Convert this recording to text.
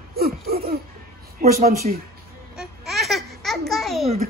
Where's Mamshi? Okay.